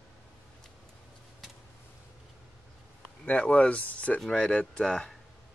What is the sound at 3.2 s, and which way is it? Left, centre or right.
Speech, left.